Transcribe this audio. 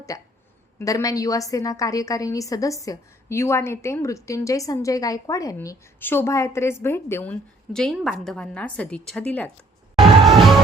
होत्या. दरम्यान युवा सेना कार्यकारिणी सदस्य, युवा नेते मृत्युंजय संजय गायकवाड यांनी शोभायात्रेस भेट देऊन जैन बांधवांना सदिच्छा दिल्यात.